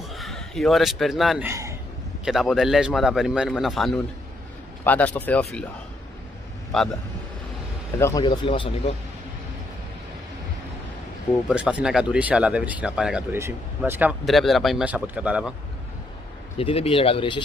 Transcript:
Οι ώρες περνάνε και τα αποτελέσματα περιμένουμε να φανούν. Πάντα στο Θεόφιλο. Πάντα. Εδώ έχουμε και το φίλο μας τον Νίκο, που προσπαθεί να κατουρίσει αλλά δεν βρίσκει να πάει να κατουρίσει. Βασικά ντρέπεται να πάει μέσα από ό,τι κατάλαβα. Γιατί δεν πήγες να κατουρίσεις;